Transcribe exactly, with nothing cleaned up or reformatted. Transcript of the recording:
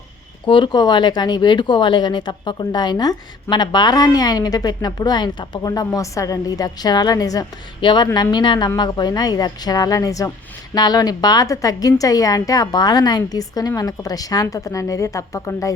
కోరుకోవాలి కానీ, వేడుకోవాలి కానీ తప్పకుండా ఆయన మన భారాన్ని ఆయన మీద పెట్టినప్పుడు ఆయన తప్పకుండా మోస్తాడండి. ఇది అక్షరాల నిజం. ఎవరు నమ్మినా నమ్మకపోయినా ఇది అక్షరాల నిజం. నాలోని బాధ తగ్గించయ్యా అంటే ఆ బాధను ఆయన తీసుకొని మనకు ప్రశాంతతను అనేది తప్పకుండా.